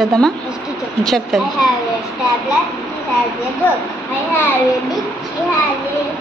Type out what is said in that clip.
చేద్దామా? చెప్తాను. I have a tablet, she has a book. I have a book, she has a.